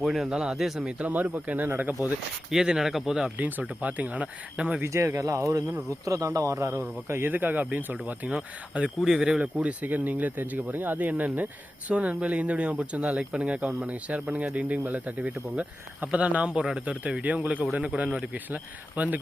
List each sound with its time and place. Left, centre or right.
0.0 s speech: centre
0.3 s speech: centre
0.9 s speech: right
1.6 s speech: right
2.5 s speech: centre
3.3 s speech: right
4.5 s speech: right
4.9 s a man's voice: right
7.3 s speech: right
8.3 s speech: centre
9.6 s speech: right